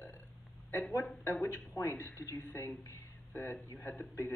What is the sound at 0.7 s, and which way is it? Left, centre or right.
A man's voice, left.